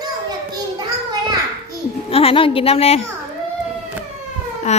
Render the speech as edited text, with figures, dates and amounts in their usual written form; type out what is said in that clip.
อยากกิน ถ้าบ่อยากกิน เอาให้น้องกินนำแน่